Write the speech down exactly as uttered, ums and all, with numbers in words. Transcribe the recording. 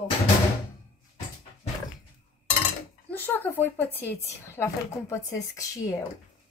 Nu știu dacă voi pățiți la fel cum pățesc și eu.